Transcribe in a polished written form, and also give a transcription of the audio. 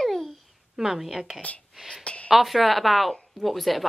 Mummy, okay. After about, what was it, about